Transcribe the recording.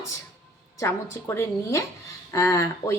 চামচে করে নিয়ে ওই।